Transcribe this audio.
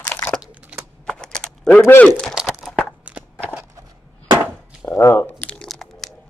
Baby. Oh.